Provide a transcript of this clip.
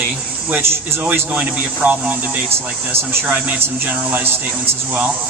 Which is always going to be a problem in debates like this. I'm sure I've made some generalized statements as well.